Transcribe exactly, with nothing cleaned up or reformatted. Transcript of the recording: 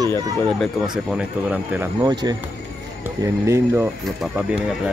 Ya tú puedes ver cómo se pone esto durante las noches. Bien lindo, los papás vienen a traer.